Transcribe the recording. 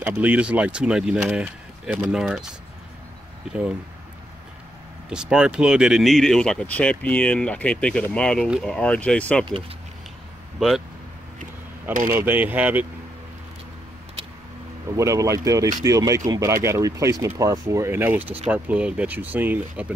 I believe this is like $2.99 at Menards. You know, the spark plug that it needed, it was like a Champion. I can't think of the model, or RJ something. But I don't know if they ain't have it or whatever like that. They still make them, but I got a replacement part for it, and that was the spark plug that you've seen up in